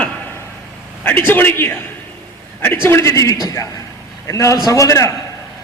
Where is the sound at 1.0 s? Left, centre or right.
Left.